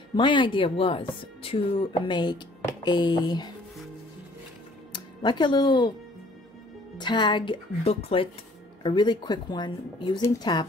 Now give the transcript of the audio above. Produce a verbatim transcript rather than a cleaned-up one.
My idea was to make a like a little tag booklet, a really quick one using tab.